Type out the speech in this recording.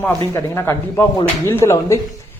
அப்படின்னு கேட்டிங்கன்னா கண்டிப்பாக உங்களுக்கு ஈல்டில் வந்து